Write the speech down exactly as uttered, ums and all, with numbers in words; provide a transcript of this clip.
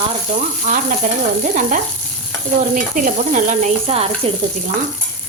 ஆறட்டும். ஆறின பிறகு வந்து நம்ம இதை ஒரு மிக்சியில் போட்டு நல்லா நைஸாக அரைச்சி எடுத்து வச்சுக்கலாம்.